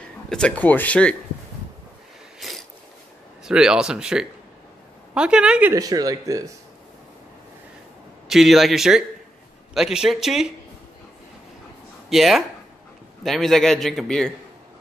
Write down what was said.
It's a cool shirt. It's a really awesome shirt. How can I get a shirt like this? Chuy, do you like your shirt? Like your shirt, Chuy? Yeah? That means I gotta drink a beer.